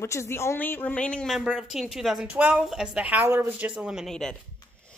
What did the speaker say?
Which is the only remaining member of Team 2012, as the Howler was just eliminated.